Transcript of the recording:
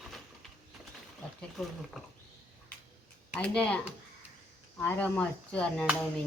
ഒറ്റയ്ക്കുള്ളൂ. അതിന്റെ ആരോ മരിച്ചു പറഞ്ഞാണ്ട്.